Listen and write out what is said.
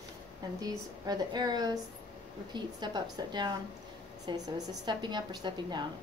And these are the arrows. Repeat, step up, step down. Say, so is this stepping up or stepping down?